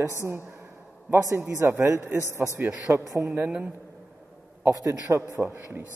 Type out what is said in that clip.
Dessen, was in dieser Welt ist, was wir Schöpfung nennen, auf den Schöpfer schließen.